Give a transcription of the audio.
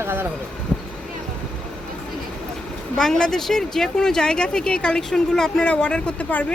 Colour হবে। বাংলাদেশের যে কোনো জায়গা থেকে এই কালেকশনগুলো আপনারা অর্ডার করতে পারবেন।